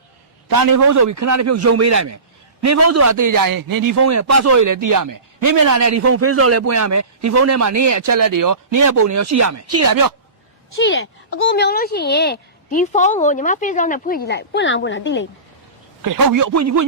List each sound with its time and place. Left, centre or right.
0.4 s a man's voice: right
10.8 s speech: left
16.0 s a man's voice: right